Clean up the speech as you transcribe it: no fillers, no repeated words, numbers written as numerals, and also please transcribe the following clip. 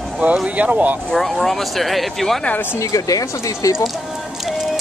Well, we gotta walk. We're almost there. Hey, if you want, Addison, you go dance with these people.